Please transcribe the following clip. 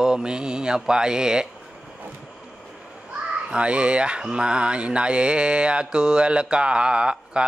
Mi apai. Ai ma indai aku leka.